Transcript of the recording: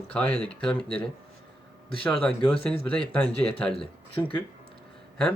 Kahire'deki piramitleri dışarıdan görseniz bile bence yeterli. Çünkü hem